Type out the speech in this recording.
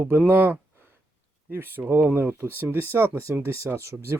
Глибина. І все. Головне, от тут 70 на 70, щоб зі.